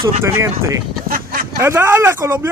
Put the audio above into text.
Subteniente. Habla colombiano.